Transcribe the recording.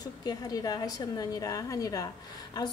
죽게 하리라 하셨느니라 하니라.